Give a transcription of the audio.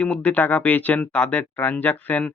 ইতিমধ্যে টাকা পেয়েছেন তাদের ট্রানজাকশন।